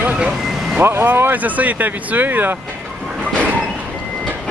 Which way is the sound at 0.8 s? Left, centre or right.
Right.